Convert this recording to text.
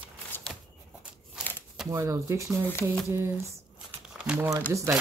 More of those dictionary pages. More, this is like